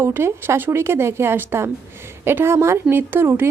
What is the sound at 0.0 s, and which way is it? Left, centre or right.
A woman's voice, right.